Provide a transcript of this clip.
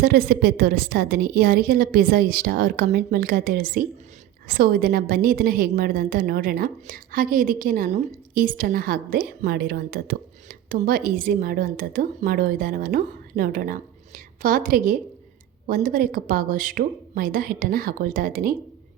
Recipe ತೋರಿಸ್ತಾ ಇದ್ದೀನಿ. ಯಾರಿಗೆಲ್ಲ ಪಿಜ್ಜಾ ಇಷ್ಟ ಅವ್ರ ಕಮೆಂಟ್ ಮೂಲಕ ತಿಳಿಸಿ. ಸೊ ಇದನ್ನು ಬನ್ನಿ, ಇದನ್ನು ಹೇಗೆ ಮಾಡೋದಂತ ನೋಡೋಣ. ಹಾಗೆ ಇದಕ್ಕೆ ನಾನು ಈಸ್ಟನ್ನು ಹಾಕದೆ ಮಾಡಿರುವಂಥದ್ದು, ತುಂಬ ಈಸಿ ಮಾಡುವಂಥದ್ದು. ಮಾಡುವ ವಿಧಾನವನ್ನು ನೋಡೋಣ. ಪಾತ್ರೆಗೆ 1.5 ಕಪ್ ಆಗೋಷ್ಟು ಮೈದಾ ಹಿಟ್ಟನ್ನು ಹಾಕ್ಕೊಳ್ತಾ ಇದ್ದೀನಿ.